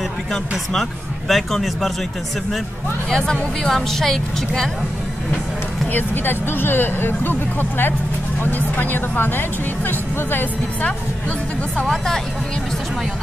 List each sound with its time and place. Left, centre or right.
1.3 s speech: centre
3.1 s a woman's voice: centre
5.9 s speech: left
11.2 s speech: left